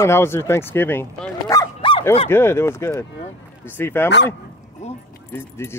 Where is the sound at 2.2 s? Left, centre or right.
Centre.